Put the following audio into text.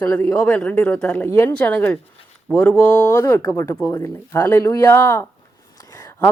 சொல்லுது யோவேல் 2:26, என் ஜனங்கள் ஒருபோதும் வெட்கப்பட்டு போவதில்லை. ஹல்லேலூயா.